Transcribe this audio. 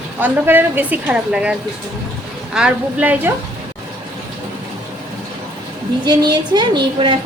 অন্ধকারেরও বেশি খারাপ লাগে আর কিছু না। আর বুবলাই যে ভিজে নিয়েছে, নিয়ে পরে এখন।